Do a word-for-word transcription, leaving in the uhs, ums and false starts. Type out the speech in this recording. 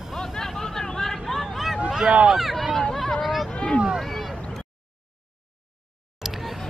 Good job.